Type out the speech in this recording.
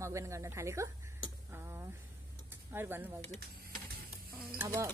मकबाङ गर्न थालेको। अरू भन्नु भाउजू। अब।